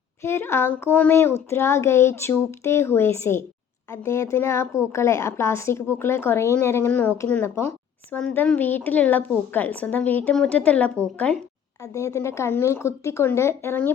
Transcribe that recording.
ഫിർ ആങ്കോ may ഉത്രാ ഗയെ ചൂപ്തേ ഹുയേ say. അദ്ദേഹത്തിന് ആ പൂക്കളെ, ആ പ്ലാസ്റ്റിക് പൂക്കളെ കുറേ നേരം ഇങ്ങനെ നോക്കി നിന്നപ്പോൾ സ്വന്തം വീട്ടിലുള്ള പൂക്കൾ, സ്വന്തം വീട്ടുമുറ്റത്തുള്ള പൂക്കൾ അദ്ദേഹത്തിന്റെ കണ്ണിൽ കുത്തിക്കൊണ്ട് ഇറങ്ങി.